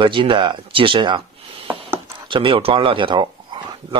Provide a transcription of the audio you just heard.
合金的机身啊，这没有装烙铁头。